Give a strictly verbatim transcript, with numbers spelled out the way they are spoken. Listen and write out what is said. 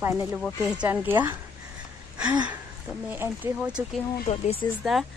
Finally वो पहचान गया। तो मैं एंट्री हो चुकी हूँ। तो this is the.